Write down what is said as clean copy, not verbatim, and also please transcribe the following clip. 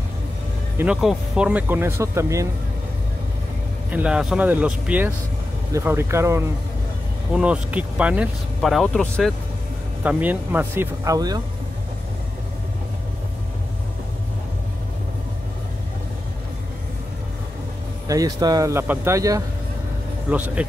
Y no conforme con eso, también en la zona de los pies le fabricaron unos kick panels para otro set, también Massive Audio. Ahí está la pantalla, los